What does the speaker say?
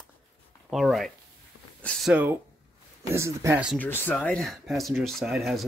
All right, so this is the passenger side. Passenger side has